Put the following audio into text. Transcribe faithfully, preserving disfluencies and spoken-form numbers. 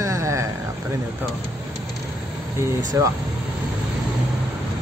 Aprende todo. Y se va.